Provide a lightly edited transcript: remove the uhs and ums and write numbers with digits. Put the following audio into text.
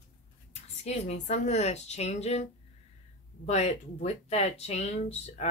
Excuse me, something that's changing, but with that change,